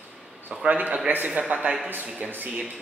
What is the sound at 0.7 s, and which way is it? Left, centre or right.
Speech, right.